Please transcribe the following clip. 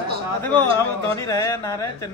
देखो अब धोनी रहे या ना रहे।